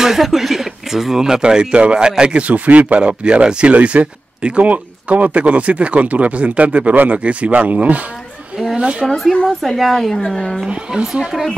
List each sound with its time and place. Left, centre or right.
0.0 s speech: centre; by 8.0 s right
9.0 s speech: centre
10.7 s speech: right